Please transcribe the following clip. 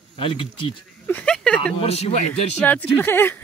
ها القديد. ما عمر شي واحد دار شي. الله يعطيك الخير.